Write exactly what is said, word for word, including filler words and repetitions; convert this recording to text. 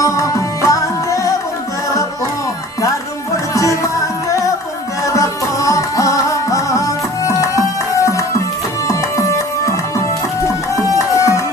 வாங்க பொங்க வைப்போம், கரும்புடிச்சு வாங்க பொங்க வைப்போம்.